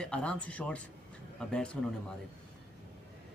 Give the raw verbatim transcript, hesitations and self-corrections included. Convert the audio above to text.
आराम से शॉट्स बैट्समैनों ने मारे।